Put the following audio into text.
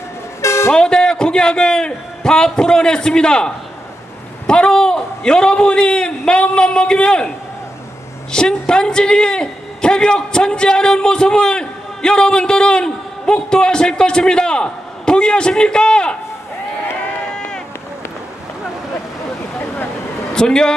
거대 공약을 다 풀어냈습니다. 바로 여러분이 마음만 먹으면 신탄진이 개벽천지하는 모습을 여러분들은 목도하실 것입니다. 동의하십니까? 존경하는